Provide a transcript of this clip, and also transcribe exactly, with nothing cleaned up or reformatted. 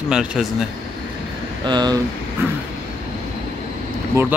Mərkəzini. Burada.